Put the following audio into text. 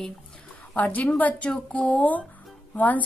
और जिन बच्चों को 1।